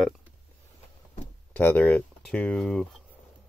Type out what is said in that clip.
Tether it to.